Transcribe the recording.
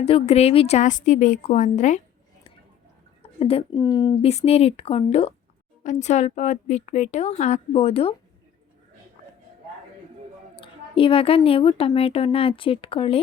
ಅದು ಗ್ರೇವಿ ಜಾಸ್ತಿ ಬೇಕು ಅಂದರೆ ಅದು ಬಿಸಿನೀರು ಇಟ್ಕೊಂಡು ಒಂದು ಸ್ವಲ್ಪ ಹೊತ್ತು ಬಿಟ್ಬಿಟ್ಟು ಹಾಕ್ಬೋದು. ಇವಾಗ ನೀವು ಟೊಮೆಟೊನ ಹಚ್ಚಿಟ್ಕೊಳ್ಳಿ.